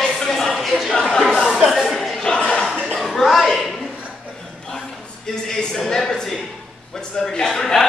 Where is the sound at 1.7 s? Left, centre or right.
Centre.